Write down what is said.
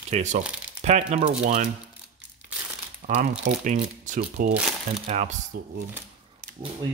Okay, so pack number one. I'm hoping to pull an absolutely